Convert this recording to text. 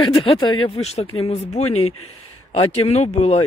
Когда-то я вышла к нему с Боней, а темно было.